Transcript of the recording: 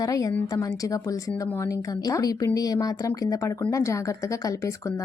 ఎంత మంచిగా పులిసిందో మార్నింగ్ అంతా. ఇప్పుడు ఈ పిండి ఏమాత్రం కింద పడకుండా జాగ్రత్తగా కలిపేసుకుందాం.